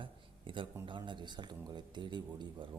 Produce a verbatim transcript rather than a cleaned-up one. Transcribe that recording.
இதற்குண்டான ரிசல்ட் உங்களை தேடி ஓடி வரும்.